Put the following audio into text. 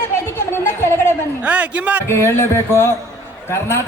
ವೇದಿಕೆ ಮೇಲಿಂದ ಕೆಳಗಡೆ ಬನ್ನಿ. ಹಾಗೆ ಹೇಳಲೇಬೇಕು, ಕರ್ನಾಟಕ.